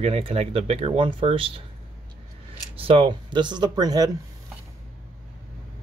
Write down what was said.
We're going to connect the bigger one first. So this is the printhead.